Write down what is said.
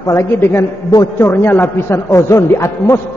Apalagi dengan bocornya lapisan ozon di atmosfer.